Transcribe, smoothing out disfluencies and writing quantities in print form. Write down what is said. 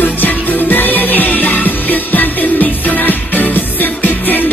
자꾸 널 향해 가. 끝방끝 미소나 웃음 끝에.